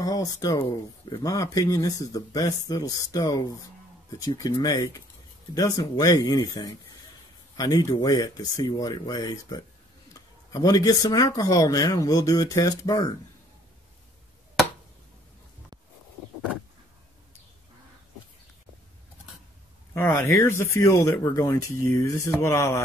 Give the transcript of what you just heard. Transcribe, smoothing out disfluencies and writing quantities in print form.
Alcohol stove. In my opinion, this is the best little stove that you can make. It doesn't weigh anything. I need to weigh it to see what it weighs, but I'm going to get some alcohol now and we'll do a test burn. All right, here's the fuel that we're going to use. This is what I like.